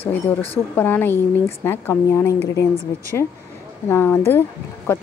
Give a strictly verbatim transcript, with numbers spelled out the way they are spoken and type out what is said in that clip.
So இது ஒரு சூப்பரான ஈவினிங் ஸ்நாக், கம்மியான இன்க்ரீடியன்ஸ் வச்சு. நான் வந்து கொத்த.